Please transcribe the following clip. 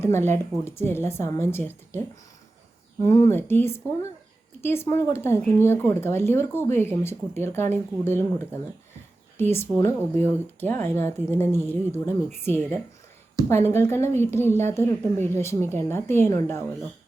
നല്ലതായിട്ട് പൊടിച്ച് എല്ലാം സമം ചേർത്തിട്ട് 3 ടീസ്പൂൺ കൊടുത്താൽ മതി. കുഞ്ഞുങ്ങൾക്ക് കൊടുക്കുക, വലിയവർക്കും ഉപയോഗിക്കാം, പക്ഷെ കുട്ടികൾക്കാണെങ്കിൽ കൂടുതലും കൊടുക്കുന്നത്. ടീസ്പൂണ് ഉപയോഗിക്കുക. അതിനകത്ത് ഇതിന്റെ നീരും ഇതുകൂടെ മിക്സ് ചെയ്ത്, പനങ്കൽക്കണ്ടം വീട്ടിലില്ലാത്തവരൊട്ടും പേടി വിഷമിക്കേണ്ട, തേനുണ്ടാവുമല്ലോ.